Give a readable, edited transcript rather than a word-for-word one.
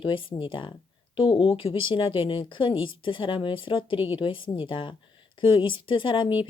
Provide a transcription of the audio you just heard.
했습니다. 또 5규빗이나 되는 큰 이집트 사람을 쓰러뜨리기도 했습니다. 그 이집트 사람이